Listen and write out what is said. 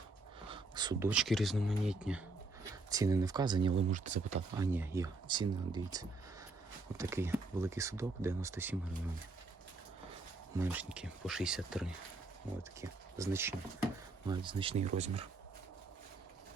Судочки різноманітні. Ціни не вказані, але можете запитати. А, ні, є ціни, дивіться. Отакий великий судок 97 гривень. Меншенькі по 63. Ось такі значні. Мають значний розмір.